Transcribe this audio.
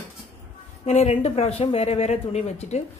ഇങ്ങനെ രണ്ട് പ്രാവശ്യം വേറെ വേറെ തുണി വെച്ചിട്ട്.